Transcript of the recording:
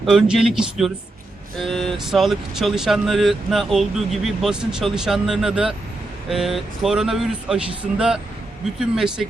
Öncelik istiyoruz. Sağlık çalışanlarına olduğu gibi basın çalışanlarına da koronavirüs aşısında bütün meslek